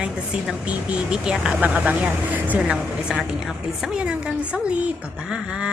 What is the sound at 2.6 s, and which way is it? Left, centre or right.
A woman's voice, centre.